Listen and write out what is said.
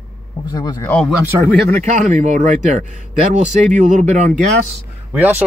What was it? Oh, I'm sorry. We have an economy mode right there. That will save you a little bit on gas. We also